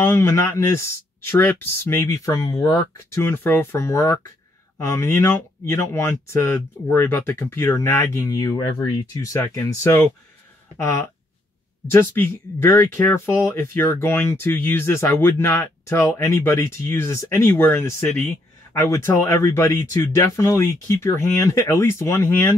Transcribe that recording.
Monotonous trips, maybe from work, to and fro from work. And you don't want to worry about the computer nagging you every 2 seconds. So just be very careful if you're going to use this. I would not tell anybody to use this anywhere in the city. I would tell everybody to definitely keep your hand, at least one hand,